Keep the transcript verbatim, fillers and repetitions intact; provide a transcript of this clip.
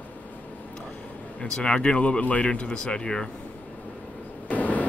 And so now getting a little bit later into the set here.